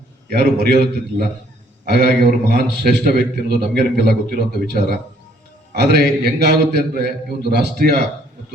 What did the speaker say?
ಯಾರು ಮರೆಯೋದಿಲ್ಲ. ಹಾಗಾಗಿ ಅವರು ಮಹಾನ್ ಶ್ರೇಷ್ಠ ವ್ಯಕ್ತಿ ಅನ್ನೋದು ನಮಗೆ ನಿಮಗೆಲ್ಲ ಗೊತ್ತಿರುವಂಥ ವಿಚಾರ. ಆದರೆ ಹೆಂಗಾಗುತ್ತೆ ಅಂದ್ರೆ, ಈ ಒಂದು ರಾಷ್ಟ್ರೀಯ ಮತ್ತು